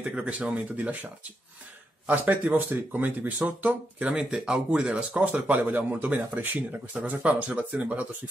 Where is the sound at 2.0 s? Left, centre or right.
Right.